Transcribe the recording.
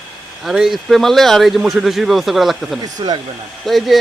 আর এই স্প্রে মারলে আর এই যে মশারি টশারির ব্যবস্থা করা লাগতেছে না, কিছু লাগবে না। তো এই যে।